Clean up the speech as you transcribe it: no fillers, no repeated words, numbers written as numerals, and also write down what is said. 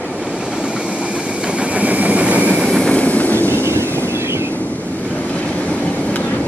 (no speech)